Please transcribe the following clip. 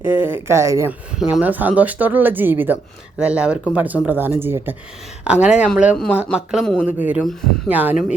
കാര്യം. നമ്മൾ സന്തോഷത്തോടുള്ള ജീവിതം അതെല്ലാവർക്കും പടച്ചോൻ പ്രദാനം ചെയ്യട്ടെ. അങ്ങനെ നമ്മൾ മക്കൾ 3 പേരും ഞാനും.